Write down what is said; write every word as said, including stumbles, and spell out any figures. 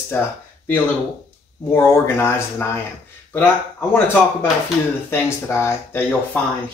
Uh, be a little more organized than I am. But I, I want to talk about a few of the things that I that you'll find.